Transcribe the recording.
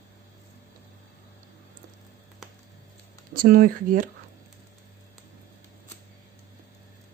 Тяну их вверх.